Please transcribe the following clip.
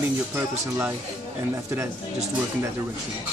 Your purpose in life, and after that, just work in that direction.